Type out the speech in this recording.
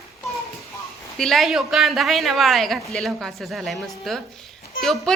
तिला ह्यो कांदा आहे ना वाळाय घातलेला, हो का असं झालाय मस्त तो.